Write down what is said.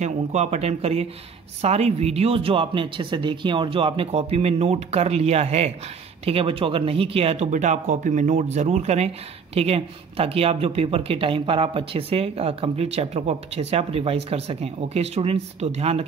हैं उनको आप अटेम्प्ट करिए। सारी वीडियोस जो आपने अच्छे से देखी हैं और जो आपने कॉपी में नोट कर लिया है, ठीक है बच्चों, अगर नहीं किया है तो बेटा आप कॉपी में नोट ज़रूर करें, ठीक है, ताकि आप जो पेपर के टाइम पर आप अच्छे से कंप्लीट चैप्टर को अच्छे से आप रिवाइज कर सकें। ओके स्टूडेंट्स, तो ध्यान।